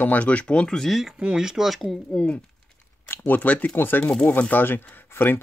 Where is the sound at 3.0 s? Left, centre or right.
Left.